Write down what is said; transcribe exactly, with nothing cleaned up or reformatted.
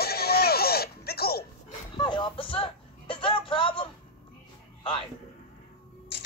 Be cool. Be cool. Hi, officer. Is there a problem? Hi.